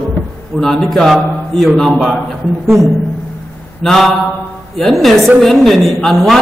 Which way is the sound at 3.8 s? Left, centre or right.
Centre.